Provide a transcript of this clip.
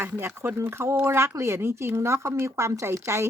เนี่ยคนเขารักเหรียญจริงๆเนาะเขามีความใส่ใจ